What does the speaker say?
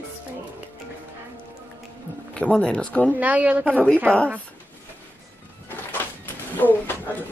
Come on then, let's go and have a Now you're looking at the wee camera. bath. Oh, I don't